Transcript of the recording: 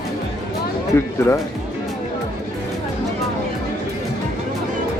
40 lira.